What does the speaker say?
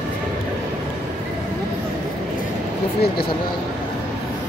Yo fui el que salió ahí.